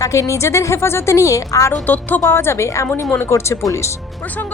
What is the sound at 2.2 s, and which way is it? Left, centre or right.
A woman's voice, left.